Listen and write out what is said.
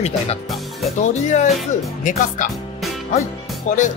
みたいになった。じゃあとりあえず寝かすか。はい。これ。